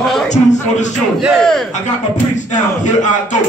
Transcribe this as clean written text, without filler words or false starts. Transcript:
Two for the show. Yeah. I got my preach now. Here I go.